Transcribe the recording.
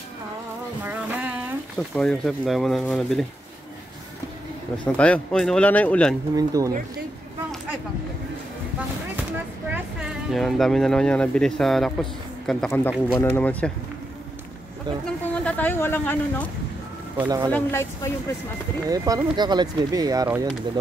Oh, marami. Sus, Kuya Joseph, dahil mo na naman nabili. Tapos na tayo. Uy, nawala na yung ulan. Huminto na. Birthday pang Christmas present. Yan, dami na naman niya nabili sa Lakos. Kanta-kanta kuba na naman siya. Bakit nung pumunta tayo, walang ano, no? Walang Walang lights pa yung Christmas tree. Eh, paano magkaka-lights, baby? Araw yan.